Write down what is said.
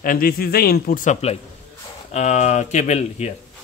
And this is the input supply cable here.